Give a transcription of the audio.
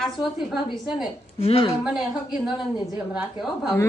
આ સોથી ભાભી છે ને, મને હગી નણંદની જેમ રાખે હો ભાભી.